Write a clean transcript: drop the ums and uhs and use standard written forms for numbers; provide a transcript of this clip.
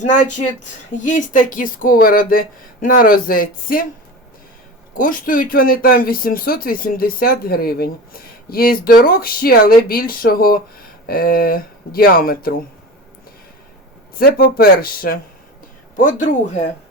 Значить, є такі сковороди на розетці. Коштують вони там 880 гривень. Є дорожчі, але більшого діаметру. Це по-перше. По-друге,